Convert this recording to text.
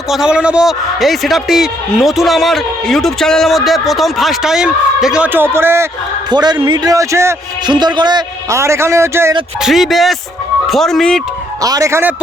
কথা বলে নেবো। এই সেট নতুন আমার ইউটিউব চ্যানেলের মধ্যে প্রথম ফার্স্ট টাইম। দেখতে পাচ্ছ ওপরে ফোরের মিড রয়েছে সুন্দর করে, আর এখানে হচ্ছে এটা 3 বেস 4 মিড, আর এখানে।